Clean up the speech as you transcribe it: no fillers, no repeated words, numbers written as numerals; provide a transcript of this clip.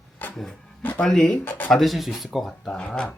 네, 빨리 받으실 수 있을 것 같다.